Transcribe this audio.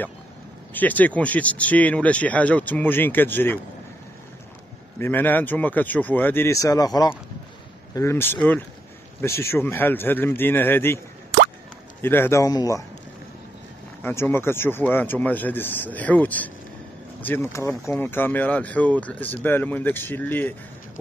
ماشي حتى يكون شي تدشين ولا شي حاجة وتموجين كتجريو. بمعنى أنتم كتشوفوا هذه رسالة أخرى للمسؤول باش يشوف محالة هذه المدينة هذه إلى هداهم الله. أنتم كتشوفوها، أنتم هذه الحوت، نزيد نقرب لكم الكاميرا، الحوت، الازبال، المهم داكشي اللي.